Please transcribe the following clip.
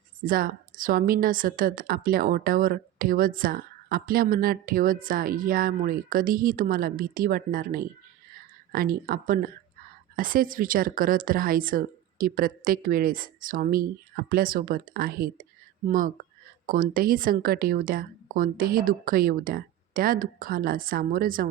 जा. स्वामींना सतत आपल्या ओठावर ठेवत जा, आपल्या मनात ठेवत जा. यामुळे कधीही तुम्हाला भीती वाटणार नाही. आणि आपण असेच विचार करत राहायचं की प्रत्येक वेळेस स्वामी आपल्यासोबत आहेत. मग कोणतेही संकट येऊ द्या, कोणतेही दुःख येऊ द्या, त्या दुःखाला सामोरे जाऊन.